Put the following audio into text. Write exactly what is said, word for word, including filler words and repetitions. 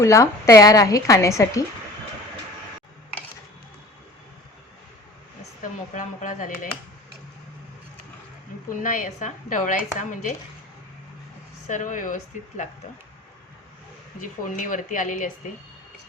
पुलाव तयार आहे खाण्यासाठी. मस्त मोकळा मोकळा झालेला आहे. पुन्हा असा ढवळायचा म्हणजे सर्व व्यवस्थित लागतं. जी फोडणीवरती आलेली असते.